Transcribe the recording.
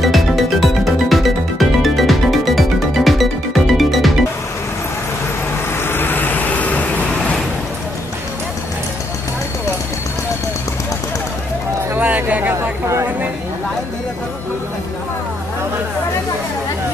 একা একা চা খাবে মানে?